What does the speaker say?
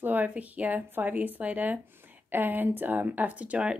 Flew over here 5 years later, and after